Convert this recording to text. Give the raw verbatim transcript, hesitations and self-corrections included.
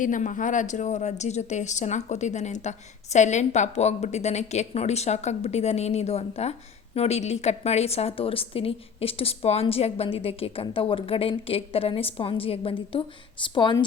ನಮ್ಮ ಮಹಾರಾಜರು ಅವ್ರ ಅಜ್ಜಿ ಜೊತೆ ಎಷ್ಟು ಚೆನ್ನಾಗಿ ಕೂತಿದ್ದಾನೆ ಅಂತ. ಸೈಲೆಂಟ್ ಪಾಪು ಆಗ್ಬಿಟ್ಟಿದ್ದಾನೆ. ಕೇಕ್ ನೋಡಿ ಶಾಕ್ ಆಗ್ಬಿಟ್ಟಿದ್ದಾನೆ, ಏನಿದು ಅಂತ. ನೋಡಿ, ಇಲ್ಲಿ ಕಟ್ ಮಾಡಿ ಸಹ ತೋರಿಸ್ತೀನಿ ಎಷ್ಟು ಸ್ಪಾಂಜಿಯಾಗಿ ಬಂದಿದೆ ಕೇಕ್ ಅಂತ. ಹೊರ್ಗಡೆ ಕೇಕ್ ಥರನೇ ಸ್ಪಾಂಜಿಯಾಗಿ ಬಂದಿತ್ತು. ಸ್ಪಾಂಜಿ.